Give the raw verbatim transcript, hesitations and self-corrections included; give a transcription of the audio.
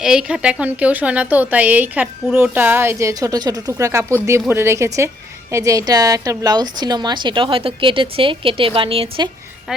এই খাট এখন কেউ শোয় না তো, তাই এই খাট পুরোটা এই যে ছোট ছোট টুকরা কাপড় দিয়ে ভরে রেখেছে। এই যে এটা একটা ব্লাউজ ছিল মা, সেটাও হয়তো কেটেছে, কেটে বানিয়েছে। আর।